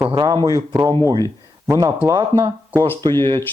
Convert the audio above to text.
Програмою ProMovie. Вона платна, коштує.